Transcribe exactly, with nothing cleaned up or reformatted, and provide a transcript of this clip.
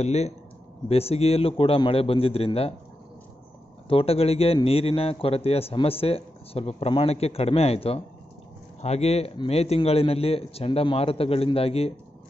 ಅಲ್ಲಿ ಬೇಸಿಗೆಯಲ್ಲೂ ಕೂಡ ಮಳೆ ಬಂದಿದ್ದರಿಂದ ತೋಟಗಳಿಗೆ ನೀರಿನ ಕೊರತೆಯ ಸಮಸ್ಯೆ ಸ್ವಲ್ಪ ಪ್ರಮಾಣಕ್ಕೆ ಕಡಿಮೆ ಆಯಿತು. ಹಾಗೆಯೇ ಮೇ ತಿಂಗಳಿನಲ್ಲಿ ಚಂಡಮಾರುತಗಳಿಂದಾಗಿ.